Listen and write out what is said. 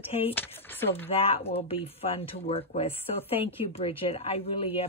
So that will be fun to work with. So thank you, Bridget. I really